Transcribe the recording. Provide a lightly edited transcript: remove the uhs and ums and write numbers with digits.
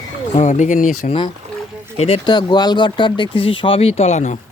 ও ওদিকে নিয়েছো না? এদের তো গোয়াল ঘর টর দেখতেছি সবই তলানো।